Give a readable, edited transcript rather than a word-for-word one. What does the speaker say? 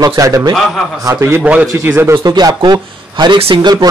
Item में। हाँ, तो ये बहुत अच्छी चीज है दोस्तों कि आपको हर एक सिंगल।